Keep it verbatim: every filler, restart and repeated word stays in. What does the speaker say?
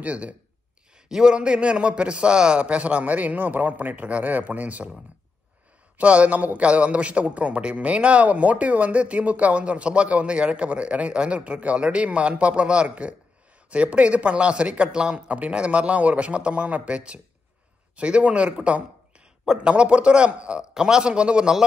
முடிஞ்சது. இவர் வந்து இன்னும் என்னமோ பெருசாக பேசுகிற மாதிரி இன்னும் ப்ரமோட் பண்ணிகிட்ருக்காரு பொன்னியின் செல்வன். ஸோ அது நமக்கு ஓகே, அது அந்த விஷயத்தை விட்டுருவோம். பட் மெயினாக மோட்டிவ் வந்து திமுக வந்து செல்வாக்கை வந்து இழக்க இழந்துகிட்டு இருக்கு, ஆல்ரெடி அன்பாப்புலராக இருக்குது. ஸோ எப்படி இது பண்ணலாம், சரி கட்டலாம் அப்படின்னா இந்த மாதிரிலாம் ஒரு விஷமத்தமான பேச்சு. ஸோ இது ஒன்று இருக்கட்டும். பட் நம்மளை பொறுத்தவரை கமல்ஹாசனுக்கு வந்து ஒரு நல்ல